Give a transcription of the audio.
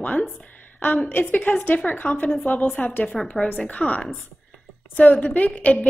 Ones? It's because different confidence levels have different pros and cons. So the big